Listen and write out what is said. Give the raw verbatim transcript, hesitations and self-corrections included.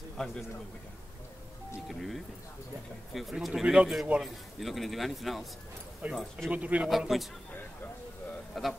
I'm going to remove it, yeah. You can remove it. Okay. Are you going Feel free to remove to read out the it. warrant? You're not going to do anything else. Are you, are you going to read the warrant At that point. At that